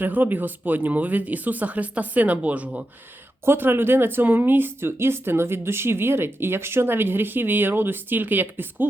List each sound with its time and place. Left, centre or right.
0.0 s speech: right
3.4 s speech: right